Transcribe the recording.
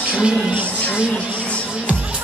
Dreams, dreams.